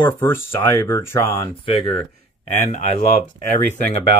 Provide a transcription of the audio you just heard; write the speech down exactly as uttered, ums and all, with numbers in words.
For Cybertron figure. And I loved everything about